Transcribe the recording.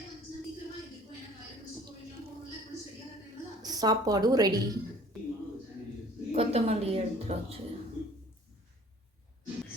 சாப்பாடும் ரெடி. கொத்தமல்லி எடுத்துருச்சு.